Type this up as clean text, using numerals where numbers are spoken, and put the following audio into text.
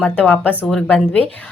ಮತ್ತೆ ವಾಪಸ್ ಊರಿಗೆ ಬಂದ್ವಿ.